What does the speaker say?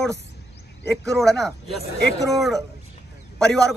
1 करोड़ है ना, 1 करोड़ परिवार।